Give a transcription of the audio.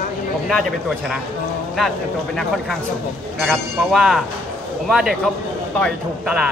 ผมน่าจะเป็นตัวชนะ น่าจะตัวเป็นนักค่อนข้างสูงนะครับ เพราะว่าผมว่าเด็กเขาต่อยถูกตลาด